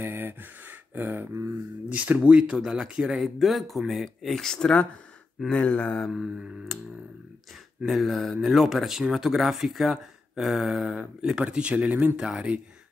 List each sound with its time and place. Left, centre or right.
0.0 s a sound: right
1.9 s speech: right
3.3 s speech: centre
5.5 s a sound: centre
6.1 s speech: centre
6.7 s speech: centre
11.0 s speech: centre